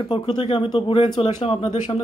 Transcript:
পক্ষ থেকে আমি তপুরে চলে আসলাম আপনাদের সামনে।